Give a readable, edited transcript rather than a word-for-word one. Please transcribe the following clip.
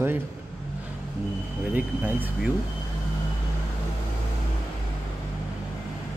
Side, very nice view.